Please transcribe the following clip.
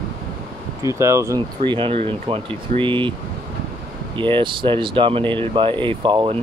2,323. Yes, that is dominated by a fallen